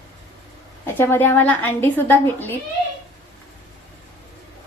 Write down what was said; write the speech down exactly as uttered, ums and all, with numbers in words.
याच्यामध्ये आम्हाला अंडी सुद्धा भेटली.